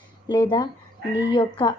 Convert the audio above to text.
లేదా నీ యొక్క.